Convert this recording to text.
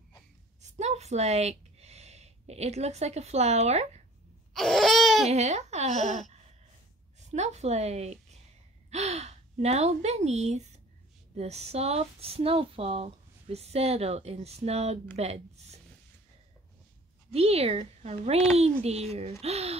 Snowflake. It looks like a flower. Yeah. Snowflake. Now beneath the soft snowfall, we settle in snug beds. Deer, a reindeer.